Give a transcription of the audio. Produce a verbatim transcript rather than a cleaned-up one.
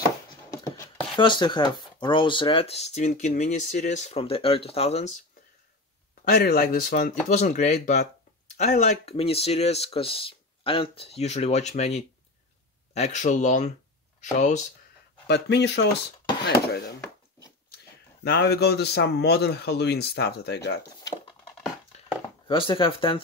First we have Rose Red, Stephen King miniseries from the early two thousands. I really like this one. It wasn't great, but I like miniseries 'cause I don't usually watch many actual long shows, but mini shows, I enjoy them. Now we go to some modern Halloween stuff that I got. First I have ten